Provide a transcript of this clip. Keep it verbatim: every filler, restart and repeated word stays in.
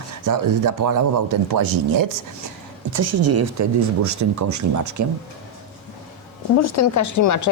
Za- Zapoalował ten płaziniec. I co się dzieje wtedy z bursztynką ślimaczkiem? Bursztynka, ślimaczek.